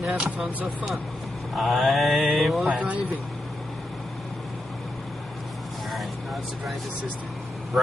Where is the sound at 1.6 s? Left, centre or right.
Centre.